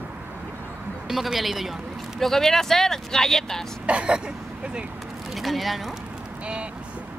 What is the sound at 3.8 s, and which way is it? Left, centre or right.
Speech, centre.